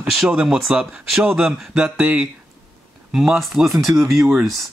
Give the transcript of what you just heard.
Show them what's up. Show them that they must listen to the viewers.